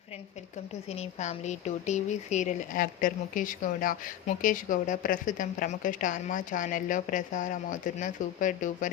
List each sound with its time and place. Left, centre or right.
0.9 s speech: left